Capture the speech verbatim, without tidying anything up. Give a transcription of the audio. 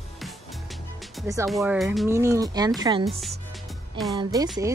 This is our mini entrance, and this is